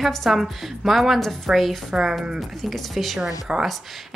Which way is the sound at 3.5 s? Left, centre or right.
Right.